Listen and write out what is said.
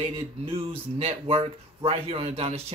News Network right here on Adonis Channel.